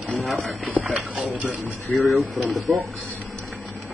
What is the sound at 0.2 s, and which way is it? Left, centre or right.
Speech, centre.